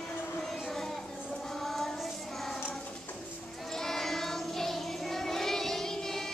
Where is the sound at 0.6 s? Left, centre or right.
Centre.